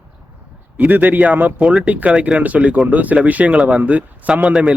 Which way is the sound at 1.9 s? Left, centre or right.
Right.